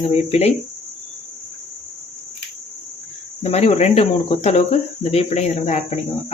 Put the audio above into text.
வேப்பிலை இந்த மாதிரி ஒரு 2-3 கொத்த அளவுக்கு இந்த வேப்பிலையும் இதில் வந்து ஆட் பண்ணிக்கோங்க.